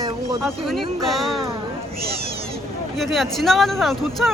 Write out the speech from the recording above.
뭔가 아, 느낌 그니까. 이게 그냥 지나가는 사람 도착.